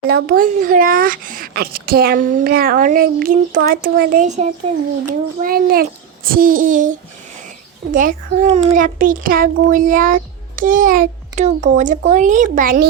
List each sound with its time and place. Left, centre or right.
0.1 s a child's voice: right